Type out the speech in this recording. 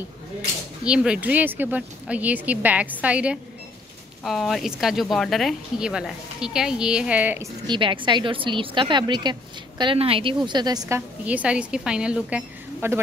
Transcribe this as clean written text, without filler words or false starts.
ये एम्ब्रॉयडरी है इसके ऊपर और ये इसकी बैक साइड है और इसका जो बॉर्डर है ये वाला है, ठीक है। ये है इसकी बैक साइड और स्लीव्स का फैब्रिक है। कलर नहायत ही खूबसूरत है इसका। ये सारी इसकी फाइनल लुक है और।